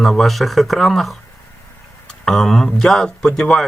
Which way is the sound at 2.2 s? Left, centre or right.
Centre.